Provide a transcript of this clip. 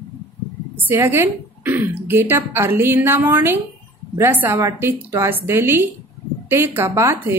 Say again, get up early in the morning, brush our teeth twice daily, take a bath.